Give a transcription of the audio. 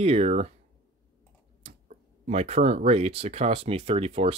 Here, my current rates, it cost me 34